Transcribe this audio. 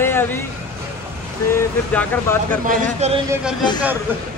रहे हैं अभी, तो फिर जाकर बात करते हैं। करेंगे घर जाकर।